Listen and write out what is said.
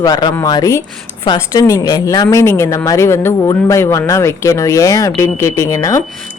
வர்ற மாதிரி ஃபஸ்ட்டு நீங்கள் எல்லாமே நீங்கள் இந்த மாதிரி வந்து ஒன் பை ஒன்னாக வைக்கணும். ஏன் அப்படின்னு கேட்டிங்கன்னா,